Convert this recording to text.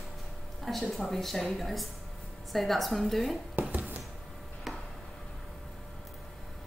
I should probably show you guys. So that's what I'm doing.